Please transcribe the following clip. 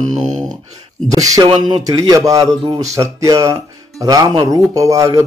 ದೃಶ್ಯವನ್ನು ತಿಳಿಯಬಾರದು ಸತ್ಯ, ರಾಮರೂಪವಾಗ.